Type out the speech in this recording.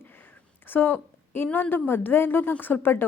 So ಇನ್ನೊಂದು ಮದುವೆಯಲ್ಲೂ ನಂಗೆ ಸ್ವಲ್ಪ.